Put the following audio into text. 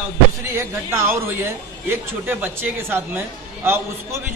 दूसरी एक घटना और हुई है, एक छोटे बच्चे के साथ में, उसको भी।